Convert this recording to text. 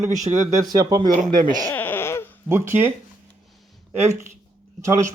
Bir şekilde ders yapamıyorum demiş. Bu ki ev çalışma.